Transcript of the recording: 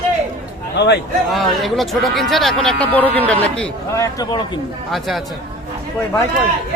হ্যাঁ ভাই। এগুলো ছোট কিনছেন, এখন একটা বড় কিনবেন নাকি? হ্যাঁ, একটা বড় কিনবো। আচ্ছা আচ্ছা, কই ভাই কই?